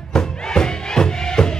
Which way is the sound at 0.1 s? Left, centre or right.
Centre.